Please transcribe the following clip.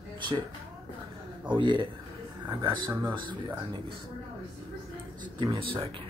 Shit. Oh yeah, I got something else for y'all niggas. Just give me a second.